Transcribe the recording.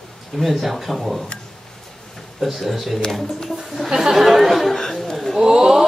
有没有人想要看我22岁的样子？哦。